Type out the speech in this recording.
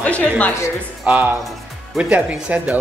She has my ears. With that being said though,